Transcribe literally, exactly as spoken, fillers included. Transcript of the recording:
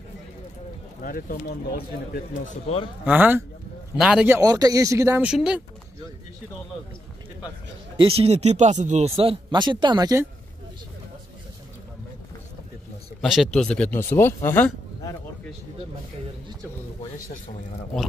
Nari tomonda ozgina пятно si bor. Aha. Nariga orqa eshigidami shunda? Yo'q, eshikni oldida, tepasida. Eshikni tepasida do'stlar. Mana shu yerdami aka? Mana shu yerda o'zida пятно si bor. Aha. Nari orqa eshigida manka yerini jicha burilib qo'ygan, hech narsa bo'lmagan mana.